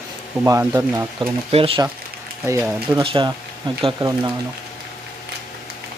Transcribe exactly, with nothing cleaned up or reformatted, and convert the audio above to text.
Umaandar na, karoon ng persya, ay uh, doon na siya nagkakaroon ng ano.